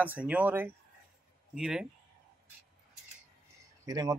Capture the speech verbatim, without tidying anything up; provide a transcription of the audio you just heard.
Señores, miren, miren.